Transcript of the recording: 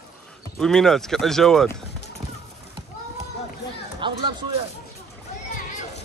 ومينات كيعطي الجواد. عبد الله بسويا.